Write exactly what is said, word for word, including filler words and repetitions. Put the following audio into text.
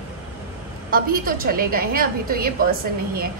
अभी तो चले गए हैं, अभी तो ये पर्सन नहीं है।